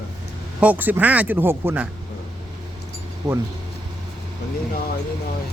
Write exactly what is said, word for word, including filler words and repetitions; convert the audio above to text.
หกสิบห้าจุดหกพุ่นน่ะ พุ่น มันนี่น้อยนี่น้อย